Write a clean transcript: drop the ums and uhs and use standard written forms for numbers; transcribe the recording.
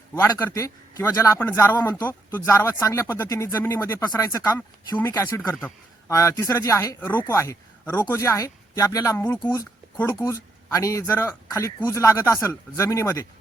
वाढ करते किंवा ज्याला आपण जारवा म्हणतो, तो जारवा चांगल्या पद्धतीने जमिनीमध्ये पसरायचं काम ह्युमिक ॲसिड करतं. तिसरं जे आहे रोको आहे. रोको जे आहे ते आपल्याला मूळ कूज, खोडकूज आणि जर खाली कूज लागत असेल जमिनीमध्ये.